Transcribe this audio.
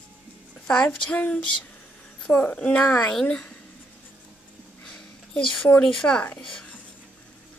5 times 4, 9 is 45.